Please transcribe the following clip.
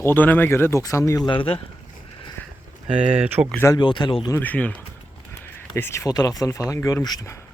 O döneme göre 90'lı yıllarda çok güzel bir otel olduğunu düşünüyorum. Eski fotoğraflarını falan görmüştüm.